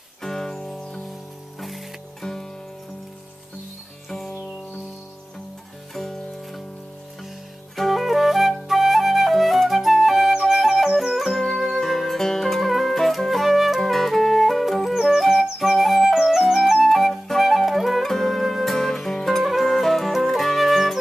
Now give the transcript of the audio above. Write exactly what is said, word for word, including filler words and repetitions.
(no speech)